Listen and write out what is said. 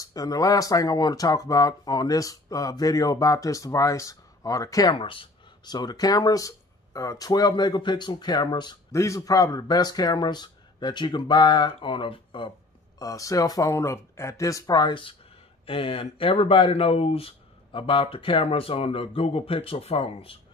And the last thing I want to talk about on this video about this device are the cameras. So the cameras, 12 megapixel cameras. These are probably the best cameras that you can buy on a cell phone at this price. And everybody knows about the cameras on the Google Pixel phones.